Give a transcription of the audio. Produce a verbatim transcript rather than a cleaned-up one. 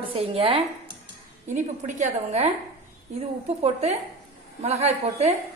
செய்யுங்க. இனிப்பு பிடிக்காதவங்க இது உப்பு போட்டு மிளகாய் போட்டு.